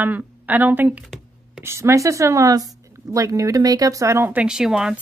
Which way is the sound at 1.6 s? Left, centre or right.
Right.